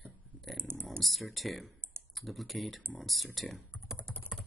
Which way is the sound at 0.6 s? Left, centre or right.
Right.